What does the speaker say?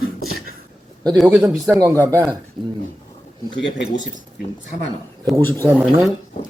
그래도 요게 좀 비싼 건가 봐. 그게 154만 원. 154만 원.